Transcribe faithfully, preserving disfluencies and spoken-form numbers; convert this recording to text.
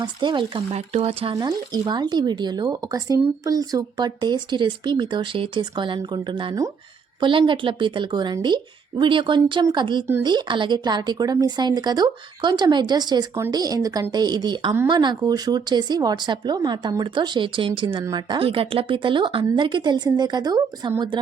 నమస్తే, welcome back to our channel. ఇవాల్టి వీడియోలో ఒక simple super tasty recipe మీతో షేర్ చేసుకోవాలనుకుంటున్నాను. పొలంగట్ల పీతల కూరండి. వీడియో కొంచెం కదులుతుంది, అలాగే క్లారిటీ కూడా మిస్ అయింది కదూ, కొంచెం అడ్జస్ట్ చేసుకోండి. ఎందుకంటే ఇది అమ్మ నాకు షూట్ చేసి వాట్సాప్లో మా తమ్ముడితో షేర్ చేయించిందనమాట. ఈ గట్ల పీతలు అందరికీ తెలిసిందే కదూ, సముద్రం.